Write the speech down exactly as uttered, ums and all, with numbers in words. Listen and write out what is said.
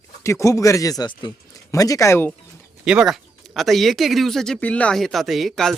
ते खूप गरजेचं असते. म्हणजे काय हो, हे बघा, आता एक एक दिवसाचे पिल्लं आहेत. आता हे काल.